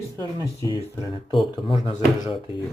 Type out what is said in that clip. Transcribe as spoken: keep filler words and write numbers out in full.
Сторони, з цієї сторони. Тобто можна заряджати їх.